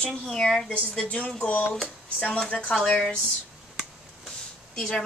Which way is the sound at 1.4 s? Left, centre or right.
Left.